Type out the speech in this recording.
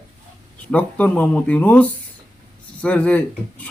Doctor Mohammad Yunus যে।